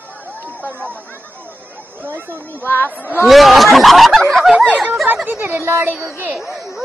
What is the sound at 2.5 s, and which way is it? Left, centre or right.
Speech, left.